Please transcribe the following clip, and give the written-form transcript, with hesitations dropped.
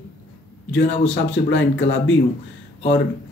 जो है ना वो सबसे बड़ा इनकलाबी हूँ और।